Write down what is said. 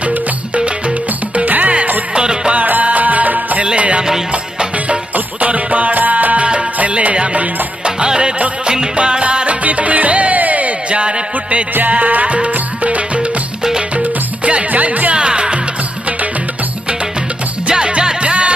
হ্যাঁ, উত্তর পাড়ার ছেলে আমি, উত্তর পাড়ার ছেলে আমি, আরে দক্ষিণ পাড়ার পিঁপড়ে যারে ফুটে যা যা যা যা যা যা যা।